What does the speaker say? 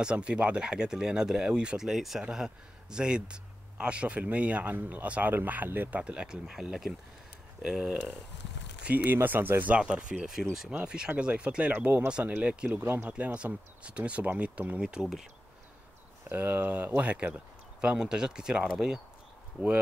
مثلا في بعض الحاجات اللي هي نادرة قوي فتلاقي سعرها زايد 10% عن الأسعار المحلية بتاعت الأكل المحلي. لكن في إيه مثلا زي الزعتر في روسيا ما فيش حاجة زي، فتلاقي العبوه مثلا اللي هي كيلو جرام هتلاقي مثلا 600 700 800 روبل، وهكذا. فمنتجات كتير عربية.